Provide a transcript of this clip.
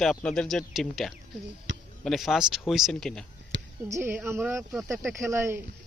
আপনাদের যে টিমটা মানে ফার্স্ট হয়েছেন কিনা? জি, আমরা প্রত্যেকটা খেলায়।